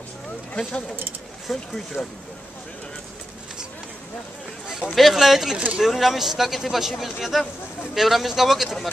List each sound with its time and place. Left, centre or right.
0.6 s speech: centre
2.0 s speech: centre
4.6 s a sound: centre
4.9 s speech: centre